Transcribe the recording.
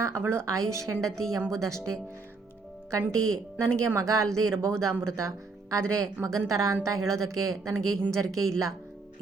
ಅವಳು ಆಯುಷ್ ಹೆಂಡತಿ ಎಂಬುದಷ್ಟೇ. ಕಂಟಿ ನನಗೆ ಮಗ ಅಲ್ಲದೆ ಇರಬಹುದು ಅಮೃತ, ಆದರೆ ಮಗನ ಥರ ಅಂತ ಹೇಳೋದಕ್ಕೆ ನನಗೆ ಹಿಂಜರಿಕೆ ಇಲ್ಲ.